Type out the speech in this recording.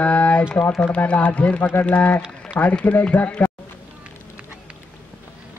Short मॅनला हा झेल पकडलाय. आणखीन एक धक्का.